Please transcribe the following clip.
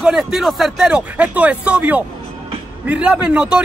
Con estilo certero, esto es obvio. Mi rap es notorio.